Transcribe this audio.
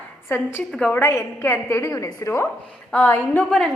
Sanchit Gowda NK ಅಂತೇಳಿ ಇವನ ಹೆಸರು. ಇನ್ನೊಬ್ಬ ನನ್ನ.